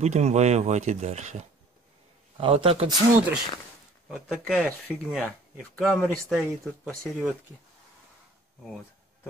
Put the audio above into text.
Будем воевать и дальше. А вот так вот смотришь, вот такая фигня. И в камере стоит тут посередке. Вот.